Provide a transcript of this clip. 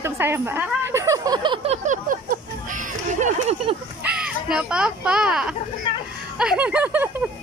YouTube saya, Mbak. Nggak apa-apa.